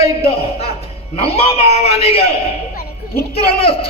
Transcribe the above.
ಇದ್ದ ನಮ್ಮ ಮಾವನಿಗೆ ಪುತ್ರನ.